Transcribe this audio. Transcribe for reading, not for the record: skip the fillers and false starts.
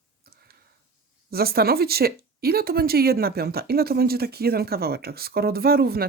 Zastanowić się, ile to będzie 1 piąta, ile to będzie taki jeden kawałeczek. Skoro dwa równe